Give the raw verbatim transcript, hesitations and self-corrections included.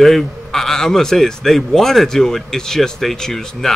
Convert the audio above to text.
They, I, I'm gonna say this, they want to do it, it's just they choose not.